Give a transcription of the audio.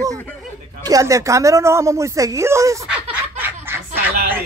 Que al Decameron no vamos muy seguido, dice.